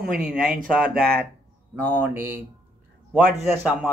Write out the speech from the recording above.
Many nines are there? No need. What is the sum of